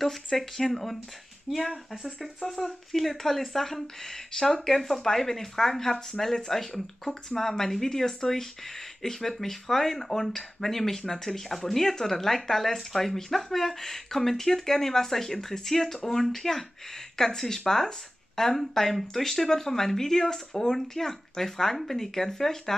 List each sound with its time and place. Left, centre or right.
0.4 s speech: centre
1.5 s speech: centre
2.9 s speech: centre